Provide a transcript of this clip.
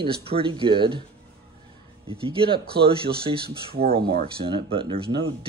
It's pretty good. If you get up close, you'll see some swirl marks in it, but there's no